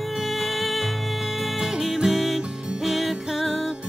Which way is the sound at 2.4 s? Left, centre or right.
Centre.